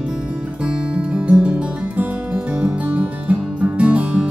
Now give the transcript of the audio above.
(no speech)